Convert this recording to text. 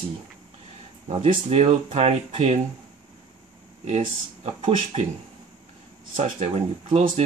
Now this little tiny pin is a push pin, such that when you close this